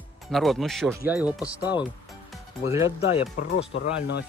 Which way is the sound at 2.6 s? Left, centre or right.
Centre.